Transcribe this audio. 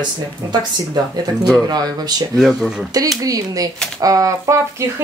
Ну так всегда. Я так не играю вообще. Я тоже. 3 гривны. Папки.